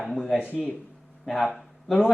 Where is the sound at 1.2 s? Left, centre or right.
Centre.